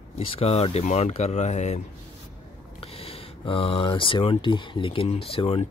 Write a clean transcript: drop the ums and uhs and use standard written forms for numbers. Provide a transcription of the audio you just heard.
इसका डिमांड कर रहा है 70, लेकिन 70।